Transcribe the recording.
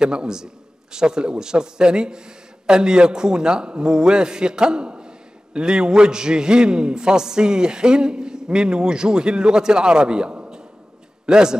كما أنزل. الشرط الأول. الشرط الثاني أن يكون موافقا لوجه فصيح من وجوه اللغة العربية. لازم.